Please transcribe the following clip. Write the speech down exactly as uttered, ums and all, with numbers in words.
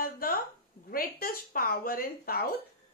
The greatest power in South.